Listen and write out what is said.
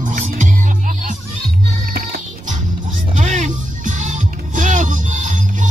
3, 2.